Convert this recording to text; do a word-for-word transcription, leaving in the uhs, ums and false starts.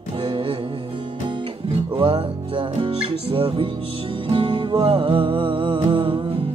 私寂しいわ。